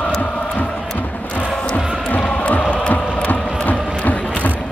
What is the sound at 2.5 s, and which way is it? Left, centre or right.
Music, left.